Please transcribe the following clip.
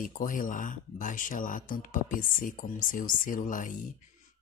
E corre lá, baixa lá, tanto para PC como seu celular aí.